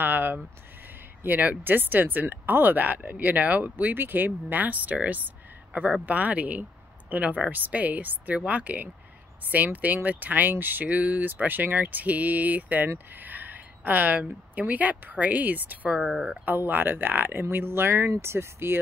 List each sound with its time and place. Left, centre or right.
0.0 s a sound: right
1.2 s speech: right
16.0 s speech: centre
16.4 s speech: right